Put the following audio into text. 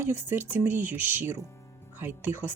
в серці мрію щиру, хай тихо.